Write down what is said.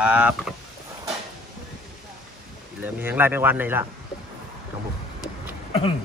ับ กินแล้วมีแฮงไล่แมงวันไหนล่ะ ครับผม